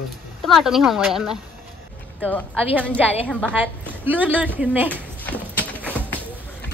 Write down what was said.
Tomato नहीं खाऊंगा यार मैं। तो अभी हम जा रहे हैं बाहर लूर लूर फिरने।